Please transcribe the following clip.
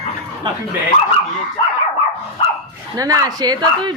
আমি ব্যাগ নিয়ে না না, সে তো তুই।